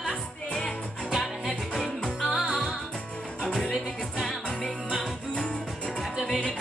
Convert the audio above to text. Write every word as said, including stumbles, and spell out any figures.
I stare. I gotta have you in my arms. I really think it's time I make my move. Captivated.